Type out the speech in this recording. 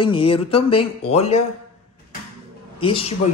Banheiro também, olha este banheiro.